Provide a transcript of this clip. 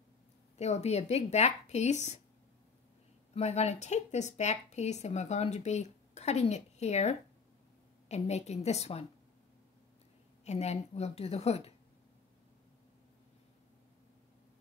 There will be a big back piece. And we're going to take this back piece and we're going to be cutting it here and making this one. And then we'll do the hood.